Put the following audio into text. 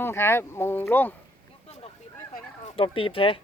หาหมองลง ดอกตีบใช่